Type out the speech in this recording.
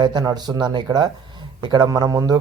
అయితే నడుస్తుందన్న. ఇక్కడ మన ముందు.